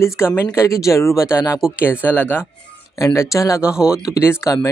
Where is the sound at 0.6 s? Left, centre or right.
Left.